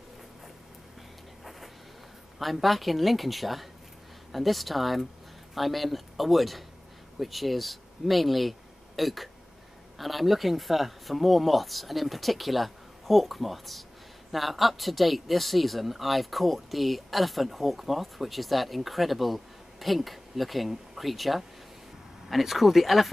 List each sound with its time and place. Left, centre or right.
2.3 s speech: centre